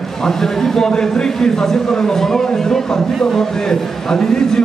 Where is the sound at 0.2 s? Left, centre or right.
Centre.